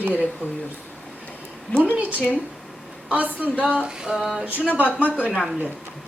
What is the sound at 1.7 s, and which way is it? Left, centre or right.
Speech, left.